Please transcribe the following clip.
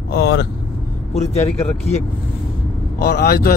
और पूरी तैयारी कर रखी है। और आज तो।